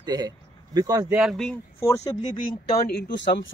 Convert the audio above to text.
हैं because they are being forcibly being turned into some.